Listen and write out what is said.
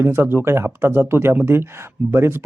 योजनेचा जो काही हप्ता जातो त्यामध्ये बरेच.